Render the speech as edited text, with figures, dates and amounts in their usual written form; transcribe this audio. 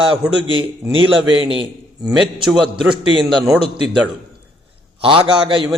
ಹುಡುಗಿ ನೀಲವೇಣಿ ಮೆಚ್ಚುವ ದೃಷ್ಟಿಯಿಂದ ನೋಡುತ್ತಿದ್ದಳು. ಆಗಾಗ.